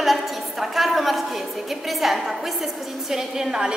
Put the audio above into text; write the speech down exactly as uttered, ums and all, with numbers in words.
L'artista Carlo Marchese, che presenta questa esposizione triennale.